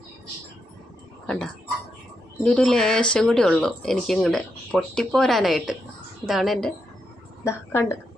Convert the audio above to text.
കണ്ട, ഇനിയൊരു ലേശം കൂടി ഉള്ളൂ എനിക്കിങ്ങോട്ട് പൊട്ടിപ്പോരാനായിട്ട്. ഇതാണ് എന്റെ ഇതാ കണ്ട്.